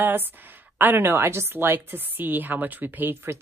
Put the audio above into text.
I don't know. I just like to see how much we paid for